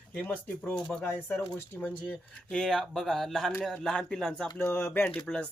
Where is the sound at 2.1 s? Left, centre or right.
Centre.